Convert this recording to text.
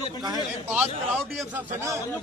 बात कराओ डीएम साहब से ना।